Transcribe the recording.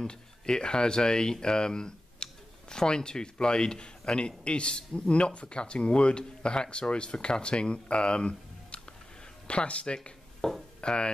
It has a fine tooth blade, and it is not for cutting wood. The hackzall is for cutting plastic and